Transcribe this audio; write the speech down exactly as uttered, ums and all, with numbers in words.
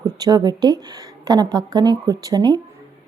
కూర్చోబెట్టి తన పక్కనే కూర్చొని.